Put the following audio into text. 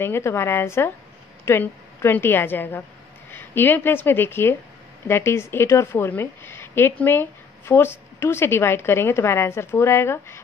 तो हमारा आंसर 20 आ जाएगा। इवन प्लेस में देखिए, that is 8 और 4 में, 8 में 4 2 से डिवाइड करेंगे तो हमारा आंसर 4 आएगा।